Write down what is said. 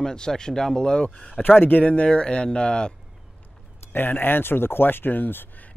Comment section down below. I try to get in there and answer the questions.